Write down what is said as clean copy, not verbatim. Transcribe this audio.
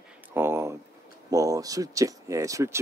뭐 술집, 예, 술집.